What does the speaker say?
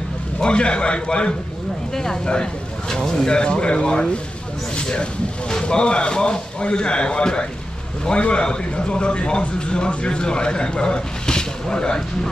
黄鱼来过来，来，黄鱼，黄鱼，黄来，黄鱼过来，我来，黄鱼过来，我顶常装到电黄吃吃黄吃吃来，500块。